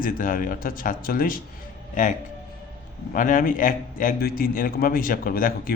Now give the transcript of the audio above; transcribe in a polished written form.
যেতে হবে, অর্থাৎ 47 1, মানে আমি 1 1 2 3 এরকমভাবে হিসাব করবো। দেখো।